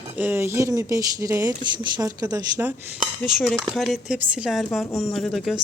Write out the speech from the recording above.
25 liraya düşmüş arkadaşlar. Ve şöyle kare tepsiler var. Onları da göstereyim.